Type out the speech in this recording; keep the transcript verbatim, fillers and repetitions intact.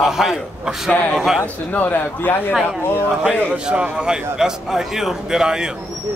Ahaya, Asha, Ahaya. I should know that. B, I hear that all day. Ahaya, Asha, Ahaya. That's I am that I am.